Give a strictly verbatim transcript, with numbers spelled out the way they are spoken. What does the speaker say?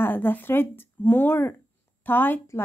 The thread more tight.